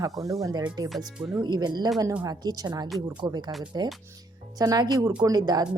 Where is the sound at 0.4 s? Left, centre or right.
Right.